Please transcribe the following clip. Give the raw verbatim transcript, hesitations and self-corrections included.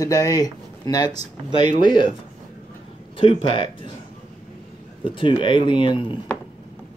Today, and that's They Live. Two-pack. The two alien.